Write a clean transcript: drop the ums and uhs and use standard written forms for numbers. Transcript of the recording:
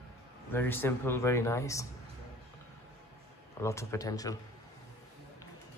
Very simple, very nice. A lot of potential.